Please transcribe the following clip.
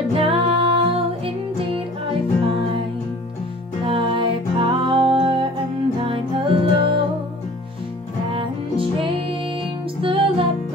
Now indeed I find thy power and thine alone can change the leper.